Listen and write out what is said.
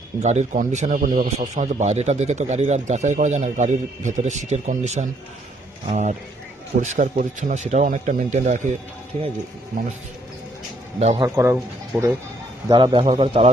গাড়ির কন্ডিশনের উপর নির্ভর করে। সবসময় তো বাইরেটা দেখে তো গাড়ির আর যাচাই করা যায় না। গাড়ির ভেতরে সিটের কন্ডিশন আর পরিষ্কার পরিচ্ছন্ন সেটাও অনেকটা মেনটেন রাখে, ঠিক আছে। মানুষ ব্যবহার করার পরে যারা ব্যবহার করে তারা।